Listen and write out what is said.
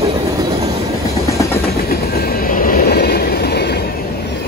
(no speech)